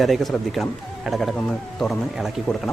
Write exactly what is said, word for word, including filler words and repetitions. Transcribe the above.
ശ്രദ്ധിക്കണം, ഇടക്കിടക്കൊന്ന് തുറന്ന് ഇളക്കി കൊടുക്കണം.